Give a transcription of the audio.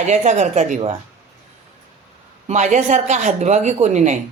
राजाचा घरचा दिवा. माझ्यासारखा हतभागी कोणी नाही.